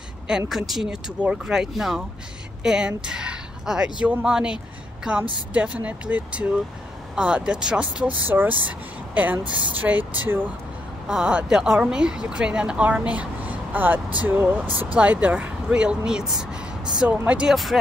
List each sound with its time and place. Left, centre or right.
0.5 s a woman's voice: centre
8.3 s speech: right
11.1 s a woman's voice: centre